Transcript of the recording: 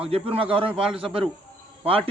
మాకు చెప్పారు మా గౌరవ పార్టీ సభ్యులు. పార్టీ.